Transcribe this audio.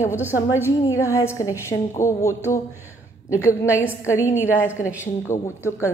वो तो समझ ही नहीं रहा है इस कनेक्शन को, वो तो रिकॉग्नाइज कर ही नहीं रहा है इस कनेक्शन को, वो तो।